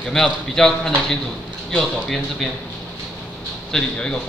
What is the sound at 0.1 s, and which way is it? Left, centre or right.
A man's voice, centre.